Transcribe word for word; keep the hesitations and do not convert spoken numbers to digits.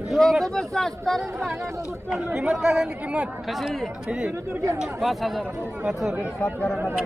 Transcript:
किंमत काय झाली किंमत? कशी? पाच हजार. पाच हजार. सात.